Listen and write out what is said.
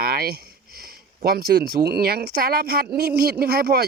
าย ความชื้นสูงอิหยังสารพัด มีพิษมีภัย เพราะ